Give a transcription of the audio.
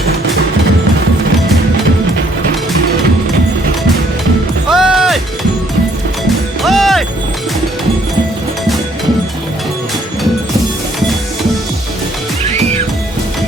Oi! Oi!